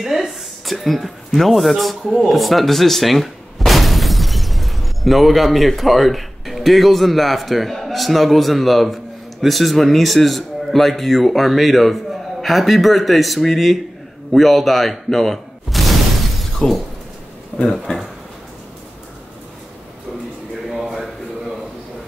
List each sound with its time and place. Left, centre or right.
0.0 s speech: centre
16.5 s shatter: centre
17.9 s speech: left
20.7 s a sound: centre